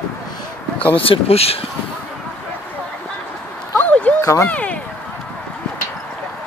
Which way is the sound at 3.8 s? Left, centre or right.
Centre.